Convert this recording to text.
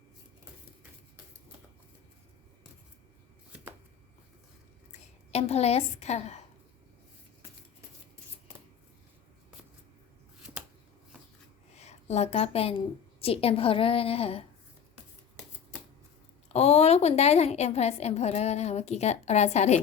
Empress ค่ะ แล้วก็เป็น The Emperor นะคะ โอ้ แล้วคุณได้ทั้ง Empress Emperor นะคะ เมื่อกี้ก็ราชาเหรียญ